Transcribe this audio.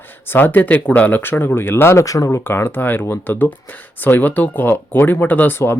ಸಾಧ್ಯತೆ ಕೂಡ ಲಕ್ಷಣಗಳು, ಎಲ್ಲ ಲಕ್ಷಣಗಳು ಕಾಣ್ತಾ ಇರುವಂಥದ್ದು. ಸೊ ಇವತ್ತು ಕೋಡಿಮಠದ ಸ್ವಾಮಿ.